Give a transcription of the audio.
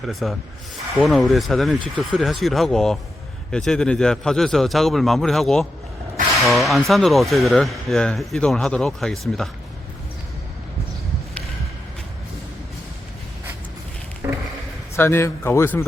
그래서 그거는 우리 사장님 직접 수리하시기로 하고, 예, 저희들은 이제 파주에서 작업을 마무리하고 안산으로 저희들을 이동을 하도록 하겠습니다. 사장님 가보겠습니다.